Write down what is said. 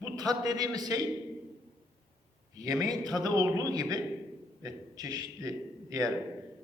Bu tat dediğimiz şey yemeğin tadı olduğu gibi ve çeşitli diğer